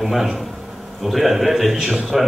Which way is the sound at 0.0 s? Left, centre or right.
Centre.